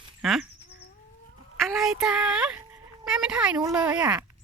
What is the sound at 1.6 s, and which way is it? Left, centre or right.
Child singing, centre.